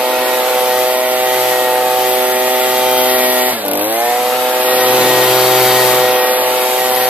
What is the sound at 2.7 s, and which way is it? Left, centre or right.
Vehicle, right.